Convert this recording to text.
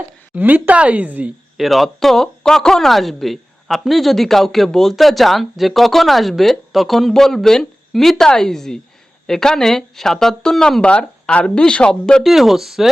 Mita easy, এর অর্থ কখন আসবে। আপনি যদি কাউকে বলতে চান যে কখন আসবে, তখন বলবেন মিতা ইজি। এখানে 77 নাম্বার আরবি শব্দটি হচ্ছে।